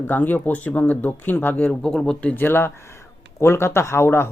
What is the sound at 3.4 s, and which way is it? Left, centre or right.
Speech, left.